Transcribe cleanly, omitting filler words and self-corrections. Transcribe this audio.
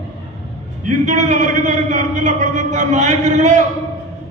ಹಿಂದುಳಿದ ವರ್ಗದವರಿಂದ ಅನುಕೂಲ ಪಡೆದಂತ ನಾಯಕರುಗಳು.